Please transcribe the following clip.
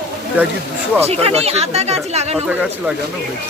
আজকে 200 আতা গাছ লাগানো হয়েছে।